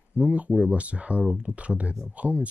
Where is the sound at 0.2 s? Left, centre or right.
Right.